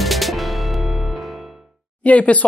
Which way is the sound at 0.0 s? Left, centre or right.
Centre.